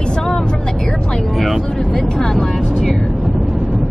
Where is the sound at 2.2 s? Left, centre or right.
Centre.